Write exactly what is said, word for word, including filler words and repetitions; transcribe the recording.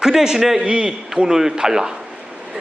그 대신에 이 돈을 달라.